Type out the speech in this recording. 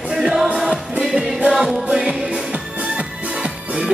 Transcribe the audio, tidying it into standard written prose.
Лед голубых.